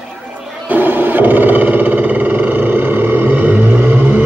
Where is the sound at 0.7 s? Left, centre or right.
Right.